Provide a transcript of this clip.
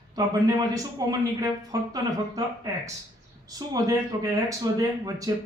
તો આ બંનેમાંથી શું કોમન નીકળે? ફક્ત ને ફક્ત એક્સ. શું વધે? તો કે એક્સ વધે, વચ્ચે.